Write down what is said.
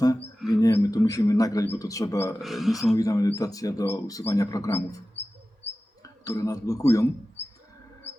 Nie, nie, my to musimy nagrać, bo to trzeba, niesamowita medytacja do usuwania programów, które nas blokują.